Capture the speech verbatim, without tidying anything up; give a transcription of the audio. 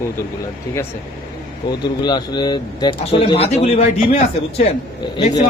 কবুতরগুলো, ঠিক আছে? কবুতরগুলো আসলে দেখতে আসলে মাদিগুলি ভাই ডিমে আছে, বুঝছেন? এই যে। ম্যাক্সিমাম।